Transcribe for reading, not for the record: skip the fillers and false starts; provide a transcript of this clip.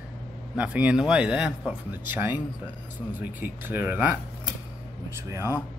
Nothing in the way there, apart from the chain, but as long as we keep clear of that, which we are.